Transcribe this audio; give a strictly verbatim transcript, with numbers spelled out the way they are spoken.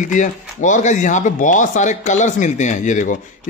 मिलती है। और गाइस यहाँ पे बहुत सारे कलर्स मिलते हैं, ये देखो।